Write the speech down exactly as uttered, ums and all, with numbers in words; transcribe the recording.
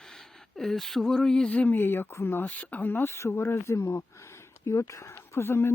е, суворої зими, як у нас. А в нас сувора зима. І от позаминулого.